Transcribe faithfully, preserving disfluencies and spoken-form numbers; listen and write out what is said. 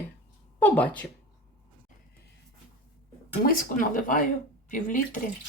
Побачимо. В миску наливаю півлітри.